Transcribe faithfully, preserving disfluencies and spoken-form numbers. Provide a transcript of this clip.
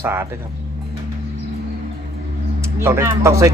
สะอาดด้วยครับ ต้องได้ต้องใส่